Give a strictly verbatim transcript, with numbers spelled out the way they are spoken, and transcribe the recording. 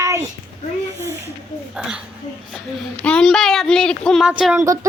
ভাই, আপনি এরকম আচরণ করতে।